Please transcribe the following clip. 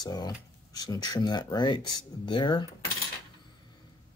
So I'm just going to trim that right there.